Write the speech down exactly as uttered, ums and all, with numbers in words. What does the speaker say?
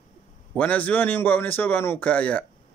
Wanazioni ngwa oneso banu kaya.